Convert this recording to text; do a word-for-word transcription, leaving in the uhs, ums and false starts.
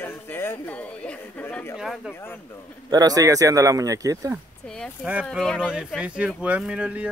En serio, bromeando. Pero sigue siendo la muñequita. Sí, así eh, pero lo difícil fue, mire, Elías.